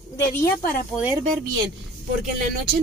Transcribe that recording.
De día para poder ver bien, porque en la noche.